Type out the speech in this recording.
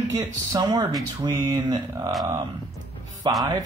Get somewhere between 5